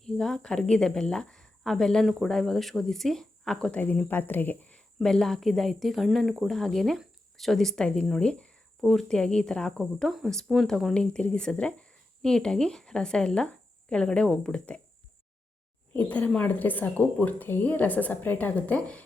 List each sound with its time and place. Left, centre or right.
0.0 s a woman's voice: centre
3.8 s a woman's voice: left
5.0 s speech: centre
8.2 s a sound: centre
8.9 s speech: centre
10.0 s speech: centre
10.9 s speech: centre
15.9 s a woman's voice: left